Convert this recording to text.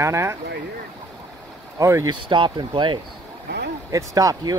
Down at? Right here. Oh, you stopped in place. Huh? It stopped you.